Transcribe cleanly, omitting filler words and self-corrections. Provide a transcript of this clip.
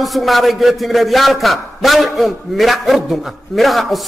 U sugnaaday geedtimireedyaalka dalcun, mira curdun ah, midhaha.